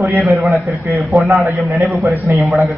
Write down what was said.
Courier நிறுவனத்திற்கு பொன்னாடையும் நினைவு பரிசினையும் வழங்குகிறார்.